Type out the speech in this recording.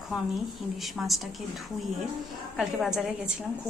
আমি ইলিশ মাছটাকে ধুয়ে কালকে বাজারে গেছিলাম, খুব।